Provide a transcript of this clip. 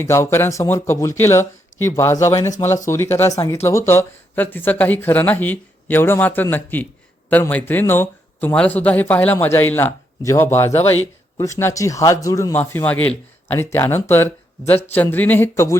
गावकऱ्यांसमोर कबूल केलं की बाजाबाईनेच मला चोरी करायला सांगितलं होतं, तर तिचं काही खरं नाही एवढं मात्र नक्की. तर मैत्रिणींनो, तुम्हाला सुद्धा हे पाहायला मजा येईल ना, जेव्हा बाळजाबाई कृष्णाची हात जोडून माफी मागेल आणि त्यानंतर जर चंद्रीने हे कबूल.